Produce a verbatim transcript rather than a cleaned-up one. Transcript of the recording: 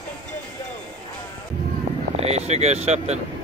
You should go shopping.